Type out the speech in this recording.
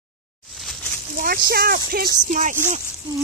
Watch out, pigs might.